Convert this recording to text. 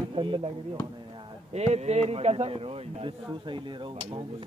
ठंड लग रही है। ए तेरी कसम। बिस्सू सही ले रहा हूँ।